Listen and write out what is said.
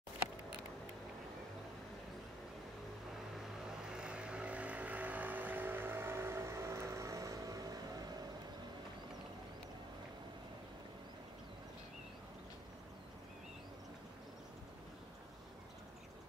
(no speech)